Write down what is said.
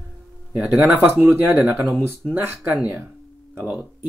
Ya, dengan nafas mulutnya dan akan memusnahkannya. Kalau